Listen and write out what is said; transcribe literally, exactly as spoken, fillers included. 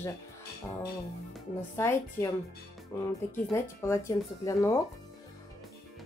На сайте такие, знаете, полотенца для ног.